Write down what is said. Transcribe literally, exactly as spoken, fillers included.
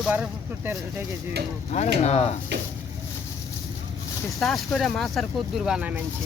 বারোশো তেরোশো টাকা কেজি হইব। আরে না। চাষ করে মাছ আর কদ্দুর বানায় মানছে।